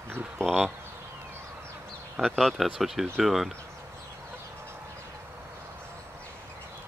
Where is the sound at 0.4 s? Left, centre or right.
Centre.